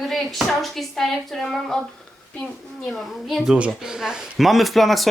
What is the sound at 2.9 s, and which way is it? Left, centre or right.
Speech, centre.